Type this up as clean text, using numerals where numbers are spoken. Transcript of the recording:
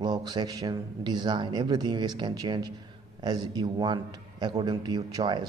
Clock section, design, everything you guys can change as you want according to your choice.